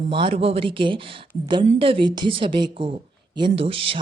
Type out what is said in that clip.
ಮಾರುವವರಿಗೆ ದಂಡ ವಿಧಿಸಬೇಕು ಎಂದು.